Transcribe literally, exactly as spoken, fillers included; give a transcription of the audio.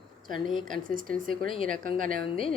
చూడండి, ఈ కన్సిస్టెన్సీ కూడా ఈ రకంగానే ఉంది.